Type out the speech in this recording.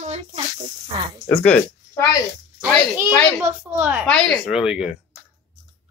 Want cactus pie. It's good. Try it. Bite it. Bite it. Before. Bite it. It's really good.